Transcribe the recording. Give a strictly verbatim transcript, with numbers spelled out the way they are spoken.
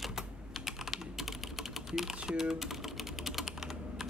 YouTube.